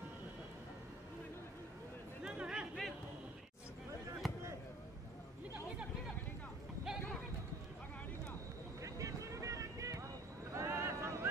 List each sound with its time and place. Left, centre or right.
2.2 s chatter: centre
4.2 s basketball bounce: centre
8.8 s vehicle: right
10.5 s a sound: right